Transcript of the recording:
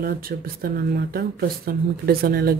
చూపిస్తాను అనమాట. ప్రస్తుతానికి మీకు డిజైన్ ఎలా.